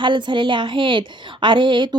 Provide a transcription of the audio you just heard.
हाल झालेले आहेत. अरे तू.